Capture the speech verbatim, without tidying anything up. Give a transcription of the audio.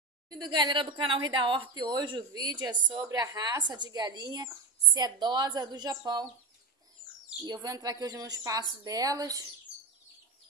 Bem-vindo, galera do canal Rei da Horta, e hoje o vídeo é sobre a raça de galinha sedosa do Japão. E eu vou entrar aqui hoje no espaço delas.